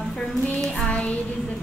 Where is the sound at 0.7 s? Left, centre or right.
Left.